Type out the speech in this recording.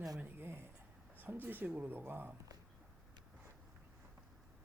냐면 이게 선지식으로 너가.